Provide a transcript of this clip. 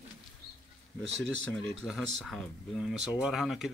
بس لسه ما لقيت لها الصحاب. مصورها أنا كده.